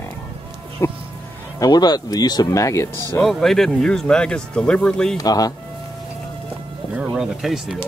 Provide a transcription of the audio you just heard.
And what about the use of maggots? Well, they didn't use maggots deliberately. They were rather tasty, though.